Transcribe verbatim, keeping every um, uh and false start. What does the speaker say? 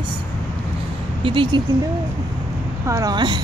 You think you can do it? Hold on.